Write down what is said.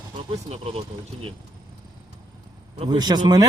Прописано про докази чи ні? Ви зараз мене